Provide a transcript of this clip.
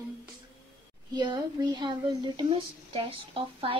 Here we have a litmus test of 5.